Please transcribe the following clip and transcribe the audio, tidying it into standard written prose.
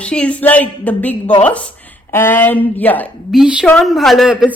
She is like the big boss and yeah, ভীষণ ভালো।